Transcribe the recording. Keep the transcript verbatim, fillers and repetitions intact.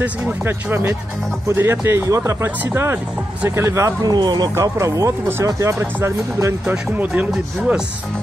Significativamente poderia ter. E outra praticidade, você quer levar para um local para o outro, você vai ter uma praticidade muito grande. Então acho que o modelo de duas